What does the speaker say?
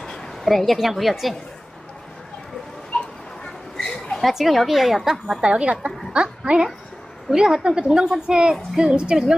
그래, 이게 그냥 물이었지? 야, 지금 여기였다? 맞다, 여기 갔다. 아? 아니네. 우리가 갔던 그 동명산채 그 음식점이 동명.